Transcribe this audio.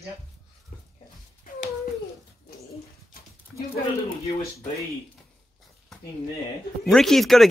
Put a little USB thing there. Ricky's got to